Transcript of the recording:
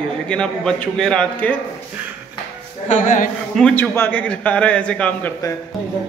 लेकिन अब बज चुके रात के, मुंह छुपा के जा रहा है, ऐसे काम करता है।